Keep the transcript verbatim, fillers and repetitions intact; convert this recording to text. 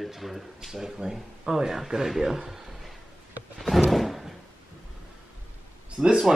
Get to the recycling. Oh yeah, good idea. So this one.